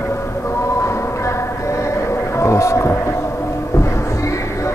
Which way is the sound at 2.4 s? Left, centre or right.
Left.